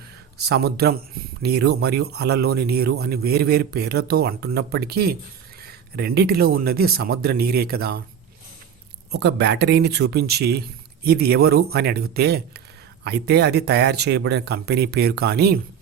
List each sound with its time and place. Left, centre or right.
0.3 s a man's voice: right
9.1 s a man's voice: right